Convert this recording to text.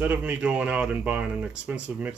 Instead of me going out and buying an expensive mixer